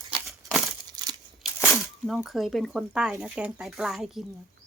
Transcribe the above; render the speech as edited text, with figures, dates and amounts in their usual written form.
น้องเคยเป็นคนใต้นะ แกงไตปลาให้กิน